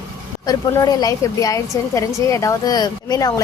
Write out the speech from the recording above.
ஒரு பொண்ணோடைய லைஃப் எப்படி ஆயிடுச்சுன்னு தெரிஞ்சு ஏதாவது, ஐ மீன் அவங்கள.